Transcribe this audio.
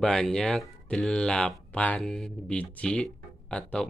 Banyak 8 biji atau